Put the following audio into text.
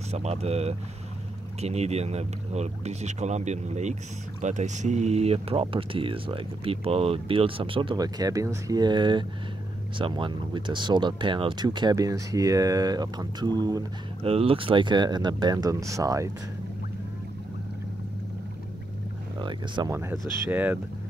Some other Canadian or British Columbian lakes, but I see properties like people build some sort of a cabins here, someone with a solar panel, two cabins here, a pontoon. Looks like an abandoned site, like someone has a shed.